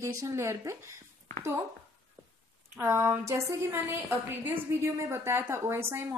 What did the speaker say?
Layer पे। तो जैसे कि मैंने प्रीवियस वीडियो में बताया था OSI।